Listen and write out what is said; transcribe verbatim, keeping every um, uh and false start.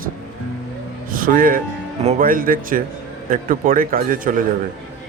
শুয়ে মোবাইল দেখছে, একটু পরে কাজে চলে যাবে।